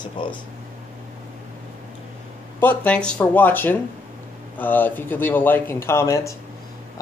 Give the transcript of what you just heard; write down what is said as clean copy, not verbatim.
Suppose. But thanks for watching. If you could leave a like and comment.